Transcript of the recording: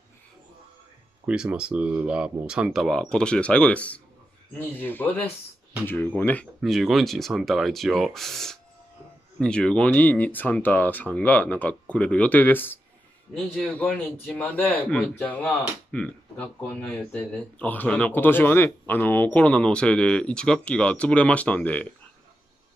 クリスマスはもうサンタは今年で最後です。 25です。 25ね。25日サンタが一応、25にサンタさんがなんかくれる予定です。 25日までこいちゃんは学校の予定です。あ、そうやな。今年はね、コロナのせいで1学期が潰れましたんで。